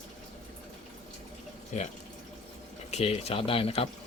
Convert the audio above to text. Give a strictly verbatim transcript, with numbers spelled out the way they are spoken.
เนี่ย โอเค ชาร์จได้นะครับ